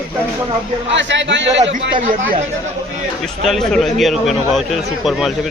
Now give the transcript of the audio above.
4511. 4511 રૂપિયાનો ભાવ છે. સુપર માલ છે.